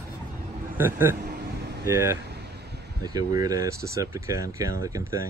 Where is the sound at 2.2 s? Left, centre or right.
Right.